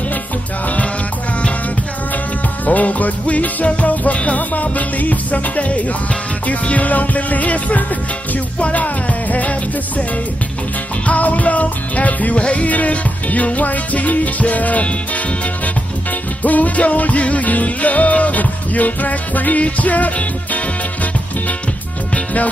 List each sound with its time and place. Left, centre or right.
2.6 s music: left
11.1 s music: left
12.4 s music: left
12.6 s music: left
16.4 s music: left
22.1 s music: left